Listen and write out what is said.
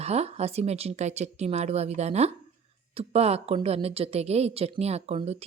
ಹಸಿಮೆಣಸಿನ್ಕಾಯಿ ಚಟ್ನಿ ಮಾಡುವ ವಿಧಾನ. ತುಪ್ಪ ಹಾಕ್ಕೊಂಡು ಅನ್ನದ ಜೊತೆಗೆ ಈ ಚಟ್ನಿ ಹಾಕ್ಕೊಂಡು.